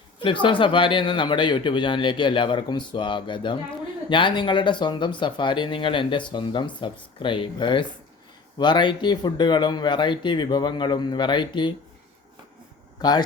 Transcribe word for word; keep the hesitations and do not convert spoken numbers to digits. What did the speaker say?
ഫ്ലിപ്സോൺ safari എന്ന നമ്മുടെ YouTube ചാനലിലേക്ക് എല്ലാവർക്കും സ്വാഗതം. ഞാൻ നിങ്ങളുടെ സ്വന്തം സഫാരി, നിങ്ങൾ എന്റെ സ്വന്തം സബ്സ്ക്രൈബേഴ്സ്. വെറൈറ്റി ഫുഡുകളും വെറൈറ്റി വിഭവങ്ങളും വെറൈറ്റി കാഴ്ച.